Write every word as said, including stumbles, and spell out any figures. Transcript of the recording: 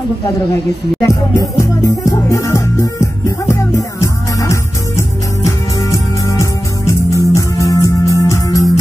한곡 가도록 하겠습니다. 함께합니다.